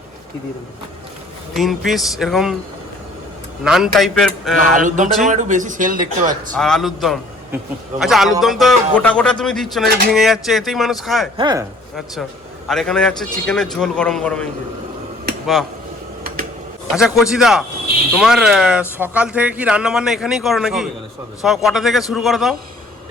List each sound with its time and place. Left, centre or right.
1.5 s speech: centre
3.6 s speech: centre
4.8 s speech: right
6.6 s speech: centre
11.3 s speech: centre
12.6 s speech: centre
16.9 s speech: centre